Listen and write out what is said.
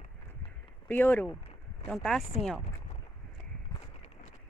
Piorou. Então tá assim, ó.